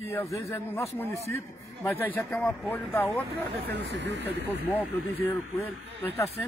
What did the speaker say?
Que às vezes é no nosso município, mas aí já tem um apoio da outra Defesa Civil, que é de Cosmópolis, do Engenheiro Coelho. Nós está sempre